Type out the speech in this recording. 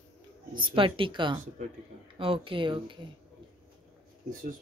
Spatika. Spatika. Okay. This is.